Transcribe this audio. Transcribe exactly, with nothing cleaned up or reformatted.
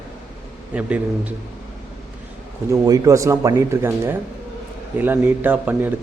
எப்படி இருக்குன்ட்டு. கொஞ்சம் ஒயிட் வாஷ்லாம் பண்ணிகிட்ருக்காங்க. எல்லாம் நீட்டாக பண்ணி எடுத்து.